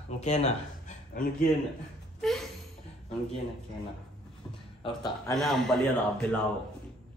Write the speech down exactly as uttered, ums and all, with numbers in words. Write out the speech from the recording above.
Keena cunugeena, cunugeena keena. Horta anaa hambalyada bilaabo.